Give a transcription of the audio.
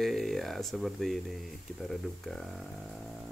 Ya, seperti ini kita redupkan.